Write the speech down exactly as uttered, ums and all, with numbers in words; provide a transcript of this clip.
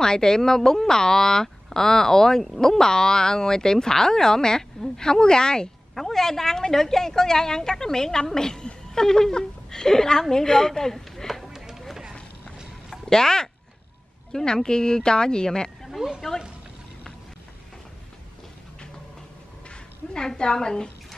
Ngoài tiệm bún bò, ờ, ủa bún bò ngoài tiệm phở rồi mẹ, không có gai. Không có gai ta ăn mới được chứ, có gai ăn cắt cái miệng đâm miệng. Đâm miệng rô rồi. Dạ. Chú Năm kêu cho gì rồi mẹ? Chú Năm cho mình.